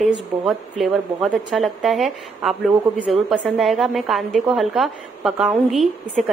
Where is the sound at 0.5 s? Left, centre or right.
Centre.